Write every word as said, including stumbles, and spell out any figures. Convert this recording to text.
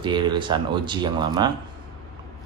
Rilisan O G yang lama.